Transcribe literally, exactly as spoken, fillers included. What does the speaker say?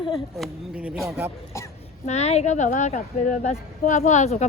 ผมพี่พี่น้องครับ ไม่ก็แบบว่ากลับไปเพราะว่าพ่อสุข